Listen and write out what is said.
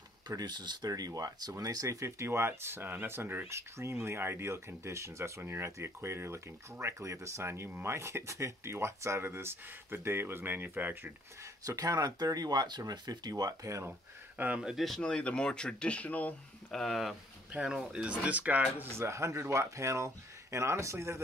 produces 30 watts. So when they say 50 watts, that's under extremely ideal conditions. That's when you're at the equator looking directly at the sun. You might get 50 watts out of this the day it was manufactured. So count on 30 watts from a 50 watt panel. Additionally, the more traditional panel is this guy. This is a 100 watt panel. And honestly, they're the